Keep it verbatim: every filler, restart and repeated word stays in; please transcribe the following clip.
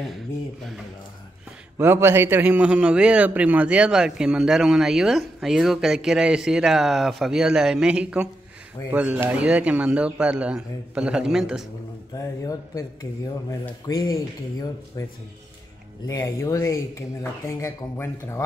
Vi cuando la bajaron. Bueno, pues ahí trajimos unos videos primordial para que mandaron una ayuda. Hay algo que le quiera decir a Fabiola de México Pues, por la ayuda que mandó para, la, pues, para los alimentos. La voluntad de Dios, pues que Dios me la cuide y que Dios pues le ayude y que me la tenga con buen trabajo.